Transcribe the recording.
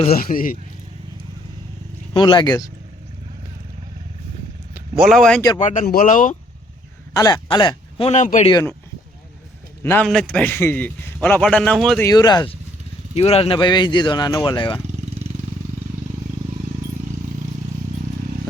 શું લાગે છે? બોલાવો એન્ચર પાટાને બોલાવો. આલે આલે, શું નામ પડ્યું એનું? નામ નથી પડ્યું. ઓલા પાટાનું નામ શું હતું? યુવરાજ. યુવરાજને ભાઈ વેચી દીધો ના નવો લાવ્યા.